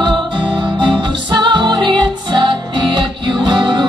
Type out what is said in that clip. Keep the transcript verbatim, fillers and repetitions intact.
Un kur sauriet satiek jūru.